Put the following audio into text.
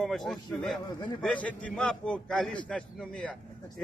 Στην αστυνομία. Δεν σε τιμά που καλείς την αστυνομία.